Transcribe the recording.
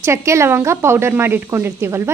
ಚಕ್ಕೆ ಲವಂಗ ಪೌಡರ್ ಮಾಡಿ ಇಟ್ಕೊಂಡಿರ್ತೀವಲ್ವ.